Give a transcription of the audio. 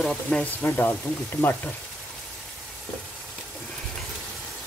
और अब मैं इसमें डाल दूँगी टमाटर।